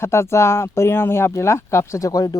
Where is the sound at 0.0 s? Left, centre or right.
Left.